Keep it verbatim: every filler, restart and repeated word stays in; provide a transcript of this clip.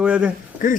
해야 돼. 그렇게.